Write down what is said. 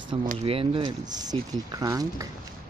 Estamos viendo el City Crank.